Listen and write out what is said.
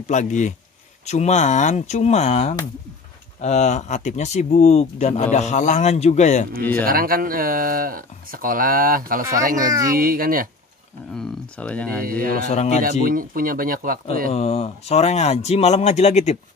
Lagi. Cuman Atipnya sibuk dan ada halangan juga ya. Iya. Sekarang kan sekolah, kalau sore ngaji kan ya. Sorenya ngaji. Kalau sore Tidak ngaji. Punya banyak waktu ya. Sore ngaji, malam ngaji lagi, Tip.